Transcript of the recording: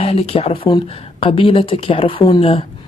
أهلك، يعرفون قبيلتك، يعرفون.